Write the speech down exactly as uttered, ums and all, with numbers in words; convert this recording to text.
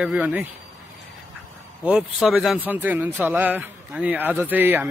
Everyone है, hope सबैजना सन्चै हुनुहुन्छ होला। अनि आज चाहिँ हामी।